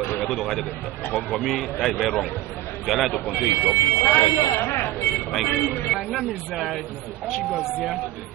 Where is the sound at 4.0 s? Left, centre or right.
Left.